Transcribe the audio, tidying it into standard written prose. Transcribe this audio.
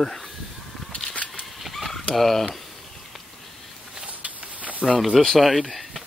Round to this side.